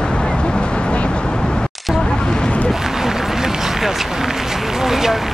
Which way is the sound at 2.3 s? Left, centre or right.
Left.